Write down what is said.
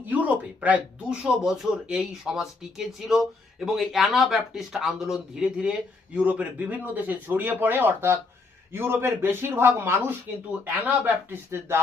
ইউরোপে প্রায় 200 বছর এই সমাজ টিকে ছিল এবং এই অ্যানাব্যাপটিস্ট আন্দোলন ধীরে ধীরে ইউরোপের বিভিন্ন দেশে ছড়িয়ে পড়ে। অর্থাৎ ইউরোপের বেশিরভাগ মানুষ কিন্তু অ্যানাব্যাপটিস্টদের